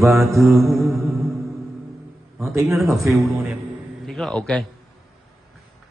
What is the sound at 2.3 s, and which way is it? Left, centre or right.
A man's voice, centre.